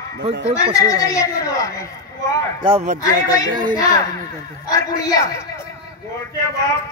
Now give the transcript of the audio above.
कोई बंदर बंदरिया दोनों आ गए। अरे भाई बुढ़ा और बुढ़िया। बोलते बाप।